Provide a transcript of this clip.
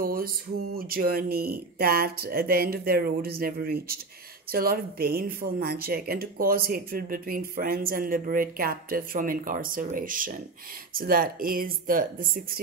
Those who journey that the end of their road is never reached. So a lot of baneful magic, and to cause hatred between friends and liberate captives from incarceration. So that is the 60.